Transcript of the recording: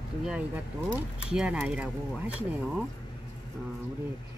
이 아이가 또 귀한 아이라고 하시네요. 우리.